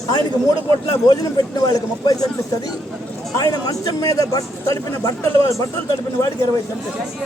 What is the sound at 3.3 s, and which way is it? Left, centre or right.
Speech, left.